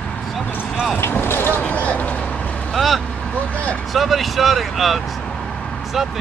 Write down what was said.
Someone shot. Huh? What was that? Somebody shot something.